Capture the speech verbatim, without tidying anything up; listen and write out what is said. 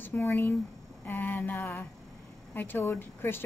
This morning, and uh, I told Christopher.